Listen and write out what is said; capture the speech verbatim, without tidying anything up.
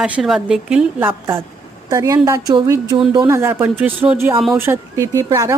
आशीर्वाद देखील लाभतात. तर यंदा चोवीस जून दोन हजार पंचवीस रोजी अमावस्या तिथी प्रारंभ.